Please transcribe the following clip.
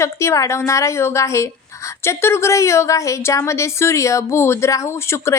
शक्ती वाढवणारा योग आहे. चतुर्ग्रह योग आहे, ज्यामध्ये सूर्य, बुध, राहू, शुक्र.